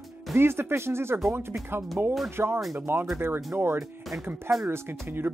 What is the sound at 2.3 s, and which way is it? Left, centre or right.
Speech, right.